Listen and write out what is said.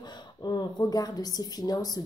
On regarde ses finances.